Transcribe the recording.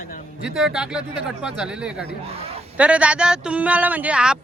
जिथे टाकलं तिथे गटपास झालेली आहे गाडी. तर दादा, तुम्हाला म्हणजे हा.